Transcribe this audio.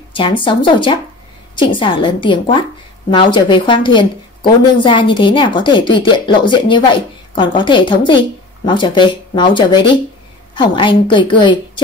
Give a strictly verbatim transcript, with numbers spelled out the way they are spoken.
Chán sống rồi chắc. Trịnh Sở lớn tiếng quát, mau trở về khoang thuyền, cô nương gia như thế nào có thể tùy tiện lộ diện như vậy, còn có thể thống gì? Mau trở về, mau trở về đi. Hồng Anh cười cười.